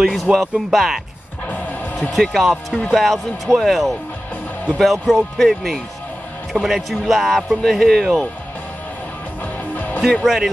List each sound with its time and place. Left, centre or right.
0.0 s speech: centre
9.8 s music: left
10.2 s speech: centre